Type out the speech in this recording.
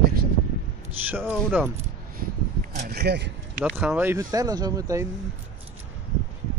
Zo dan. Aardig gek. Dat gaan we even tellen zo meteen.